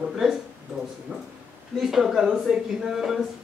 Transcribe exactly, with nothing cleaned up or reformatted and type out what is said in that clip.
Por tres, doce, ¿no? Listo, acá dos equis nada más.